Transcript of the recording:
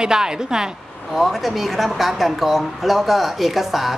ไม่ได้หรือไง อ๋อก็จะมีคณะกรรมการกลั่นกรองแล้วก็เอกสาร